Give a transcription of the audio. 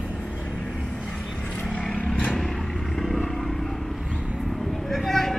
(no speech)